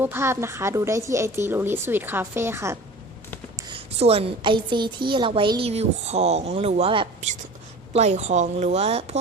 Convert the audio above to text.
รูปภาพนะคะ ดูได้ที่ IG Loli Sweet Cafe ค่ะ ส่วน IG ที่เราไว้รีวิวของหรือว่าแบบ ปล่อยของหรือว่าพวก